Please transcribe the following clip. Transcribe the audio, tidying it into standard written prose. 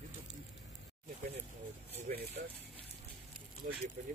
Ну, конечно, уже не так. Многие понимают.